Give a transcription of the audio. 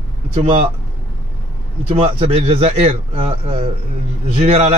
نتوما تبعين الجزائر، الجنرالات.